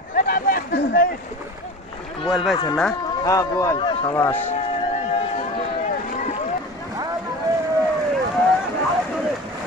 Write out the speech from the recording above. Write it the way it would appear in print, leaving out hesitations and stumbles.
বল পাইছেন না? হ্যাঁ বল। সাবাস।